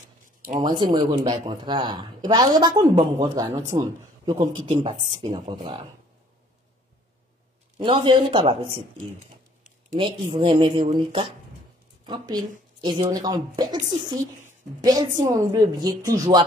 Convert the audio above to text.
Ou konprann, se mwen yo konn bay kontra. E pa yo pa konn ban m kontra non timoun. Yo konn kite m patisipe nan kontra. Non, Veronica pa pitit Yves. Men Yves renmen Veronica anpil. E Veronica yon bèl tifi, bèl timoun de byen, toujou ap.